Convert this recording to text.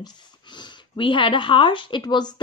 We had a harsh, it was.